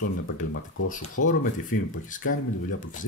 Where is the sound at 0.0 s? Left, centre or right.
Left.